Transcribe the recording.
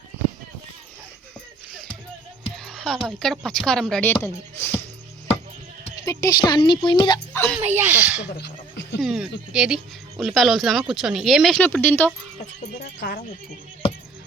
ఇక్కడ పచ్చికారం రెడీ అవుతుంది. పెట్టేసిన అన్ని పొయ్యి మీద. అమ్మయ్యా. ఏది ఉల్లిపాయలు వలుచుదామా కూర్చొని. ఏం వేసినావు ఇప్పుడు దీంతో? పచ్చి కొబ్బరి, కారం, ఉప్పు.